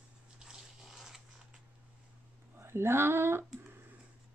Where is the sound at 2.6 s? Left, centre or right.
Right.